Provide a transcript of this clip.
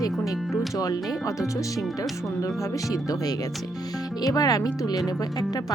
দেখুন একটু জল নেই, অথচ শিমটাও সুন্দরভাবে সিদ্ধ হয়ে গেছে। এবার আমি তুলে নেব একটা।